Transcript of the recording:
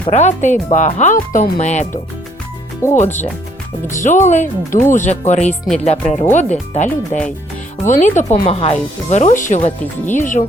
Брати багато меду. Отже, бджоли дуже корисні для природи та людей. Вони допомагають вирощувати їжу.